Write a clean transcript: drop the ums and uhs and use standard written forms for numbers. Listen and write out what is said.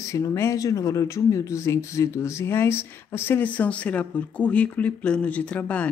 Ensino médio, no valor de R$ 1.212. A seleção será por currículo e plano de trabalho.